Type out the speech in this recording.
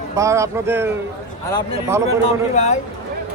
ভাই আপনাদের আর আপনি ভালো পরিমাণে ভাই।